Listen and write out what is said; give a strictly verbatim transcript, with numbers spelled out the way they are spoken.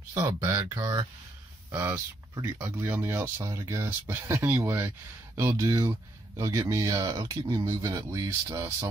It's not a bad car. Uh, it's pretty ugly on the outside, I guess. But anyway, it'll do. It'll get me, uh, it'll keep me moving at least, uh, some.